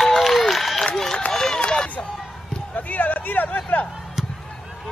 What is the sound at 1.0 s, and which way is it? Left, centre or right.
Run, centre.